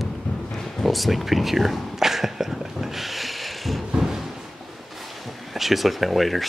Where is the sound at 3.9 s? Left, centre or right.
Centre.